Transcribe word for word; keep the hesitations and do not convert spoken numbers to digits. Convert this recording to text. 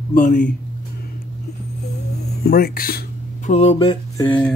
Bunny breaks for a little bit, and.